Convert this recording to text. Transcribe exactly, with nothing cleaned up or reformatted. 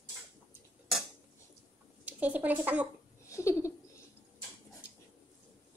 Sisipo na si Pango.